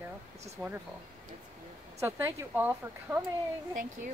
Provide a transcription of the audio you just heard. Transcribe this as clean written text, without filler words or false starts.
It's just wonderful. It's beautiful. So thank you all for coming. Thank you.